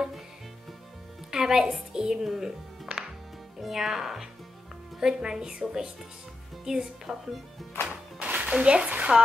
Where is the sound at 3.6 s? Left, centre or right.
Centre.